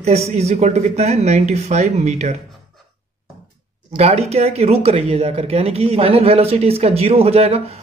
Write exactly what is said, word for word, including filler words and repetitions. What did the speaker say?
S is equal to कितना है, ninety five metre. गाड़ी क्या है कि रुक रही है जाकर के, यानी कि फाइनल वेलोसिटी इसका जीरो हो जाएगा।